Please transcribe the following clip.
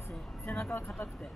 背中が硬くて。